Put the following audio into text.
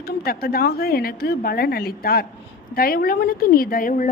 தக்கதாக எனக்கு பலன் அளித்தார். தயவுள்ளவனுக்கு நீர்.